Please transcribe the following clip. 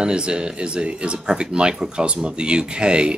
Is a perfect microcosm of the UK.